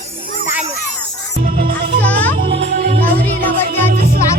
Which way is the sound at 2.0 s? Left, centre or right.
Centre.